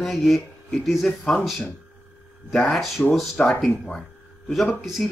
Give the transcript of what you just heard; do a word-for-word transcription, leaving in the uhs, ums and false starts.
है ये it is a function that shows starting point. तो जब किसी।